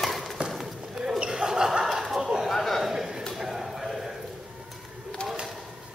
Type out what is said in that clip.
8个。